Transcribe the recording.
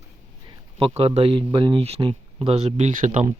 Поки дають больничный, даже більше там.